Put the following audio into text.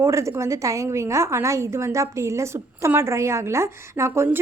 போடுறதுக்கு வந்து தயங்குவீங்க. ஆனால் இது வந்து அப்படி இல்லை, சுத்தமாக ட்ரை ஆகலை. நான் கொஞ்சம்